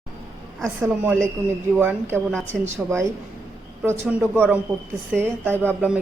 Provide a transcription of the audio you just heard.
আসসালামু আলাইকুম এভরিওয়ান, কেমন আছেন সবাই? প্রচণ্ড গরম পড়তেছে, তাই ভাবলাম।